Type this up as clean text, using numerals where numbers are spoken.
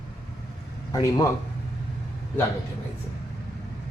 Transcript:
आणि मग जागं ठेवायचं.